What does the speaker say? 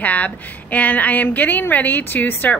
And I am getting ready to start